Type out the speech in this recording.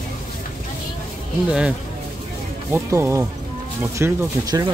근데 옷도 뭐 질도 질.